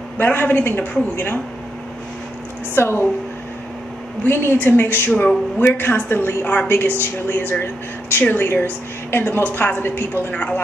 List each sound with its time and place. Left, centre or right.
0.2 s speech: left
2.7 s speech: left
4.3 s speech: left
10.3 s speech: left